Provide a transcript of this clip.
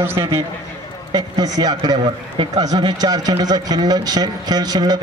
पोहोचते ती 31 या आकड्यावर. एक अजूनही 4 चेंडूचा खेळ शिल्लक.